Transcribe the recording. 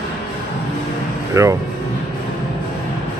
Jo.